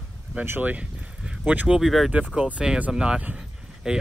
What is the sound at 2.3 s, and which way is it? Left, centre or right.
Speech, centre.